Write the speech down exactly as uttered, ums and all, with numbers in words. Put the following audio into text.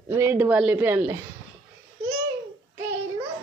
Red वाले पहन ले।